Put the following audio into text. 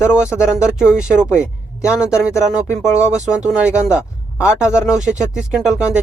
सर्वसाधारण दर 2400 रुपये. त्यानंतर मित्रांनो, पिंपळगाव बसवंत उन्हाळी कांदा 8936 क्विंटल कांद्याची.